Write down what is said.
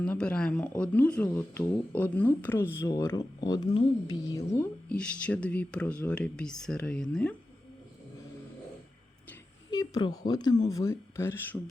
Набираємо одну золоту, одну прозору, одну білу і ще дві прозорі бісерини. І проходимо в першу.